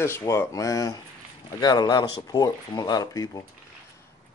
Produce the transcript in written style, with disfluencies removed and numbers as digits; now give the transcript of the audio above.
Swap, man. I got a lot of support from a lot of people.